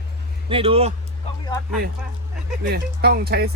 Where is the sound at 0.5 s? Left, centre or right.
Centre.